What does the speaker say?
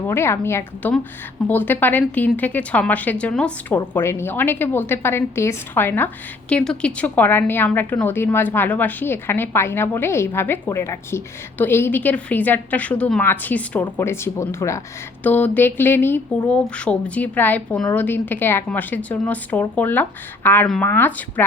ভরে আমি একদম বলতে পারেন 3 থেকে 6 মাসের জন্য স্টোর করে নিই। অনেকে বলতে পারেন টেস্ট হয় না, কিন্তু কিচ্ছু করার নেই, আমরা একটু নদীর মাছ ভালোবাসি, এখানে পাই না বলে এইভাবে করে রাখি। তো এই দিকের ফ্রিজারটা শুধু মাছই স্টোর করেছি বন্ধুরা। তো দেখলেনই পুরো সবজি প্রায় 15 দিন থেকে 1 মাসের জন্য স্টোর করলাম, আর মাছ প্রায়।